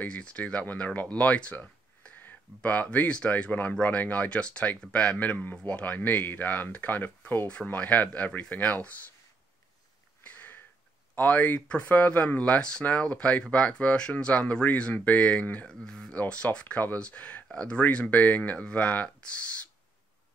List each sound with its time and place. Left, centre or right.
0.0 s speech: centre
10.2 s sniff: left
11.1 s speech: left